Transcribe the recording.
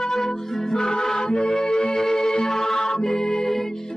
Ave, Ave.